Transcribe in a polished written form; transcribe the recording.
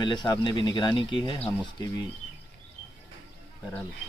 MLA साहब ने भी निगरानी की है, हम उसकी भी बहरहाल।